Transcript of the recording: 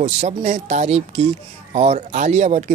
सबने तारीफ़ की और आलिया भट्ट की।